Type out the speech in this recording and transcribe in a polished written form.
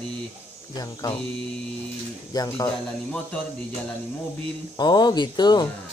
Jangkau. Dijalani motor, dijalani mobil. Oh gitu. Ya.